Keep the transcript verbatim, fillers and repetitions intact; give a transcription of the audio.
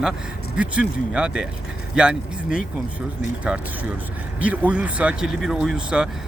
Bütün dünya değer. Yani biz neyi konuşuyoruz, neyi tartışıyoruz? Bir oyunsa, kirli bir oyunsa.